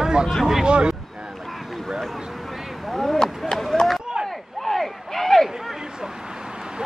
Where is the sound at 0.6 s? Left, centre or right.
Right.